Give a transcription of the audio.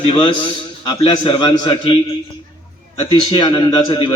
दिवस आपल्या सर्वांसाठी अतिशय आनंदाचा दिवस.